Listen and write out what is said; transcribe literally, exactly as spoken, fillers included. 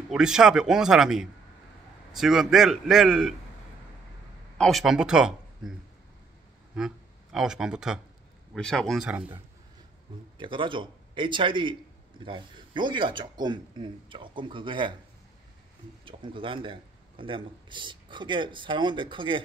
우리 샵에 오는 사람이 지금 내일 내일 아홉 시 반부터 음, 어? 아홉 시 반부터 우리 샵 오는 사람들 어, 깨끗하죠? 에이치아이디입니다. 여기가 조금 음, 조금 그거 해. 음, 조금 그거 한데, 근데 뭐 크게 사용하는데 크게.